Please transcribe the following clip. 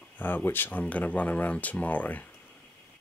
which I'm going to run around tomorrow.